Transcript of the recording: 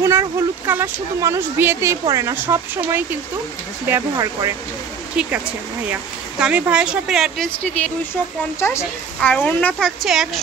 আর হলুদ কালার শুধু মানুষ বিয়েতেই পরে না, সব সময় কিন্তু ব্যবহার করে। ঠিক আছে ভাইয়া, তো আমি ভাইয়ের শপের অ্যাড্রেসটি দিয়ে 250 আর ওড়না থাকছে।